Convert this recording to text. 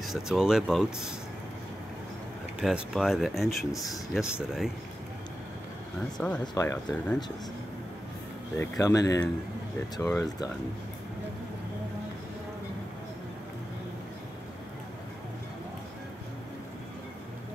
That's all their boats. I passed by the entrance yesterday. That's all. That's Vallarta Adventures. They're coming in. Their tour is done.